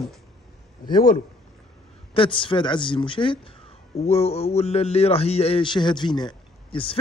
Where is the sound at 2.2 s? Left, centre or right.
Centre.